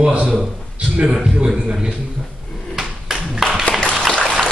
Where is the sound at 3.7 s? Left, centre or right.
Left.